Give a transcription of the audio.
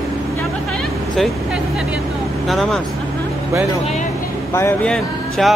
¿Ya pasó ya? Sí. Eso sería todo. Nada más. Ajá. Bueno, vaya bien. Vaya bien. Chao.